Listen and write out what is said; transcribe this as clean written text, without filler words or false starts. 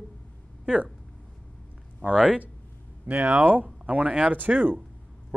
Here. All right. Now I want to add a 2.